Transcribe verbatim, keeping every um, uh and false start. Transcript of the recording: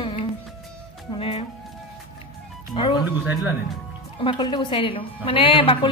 মানে আৰু বাকলিটো গুচাই দিলা নেকি? বাকলিটো গুচাই দিলোঁ, মানে বাকলি।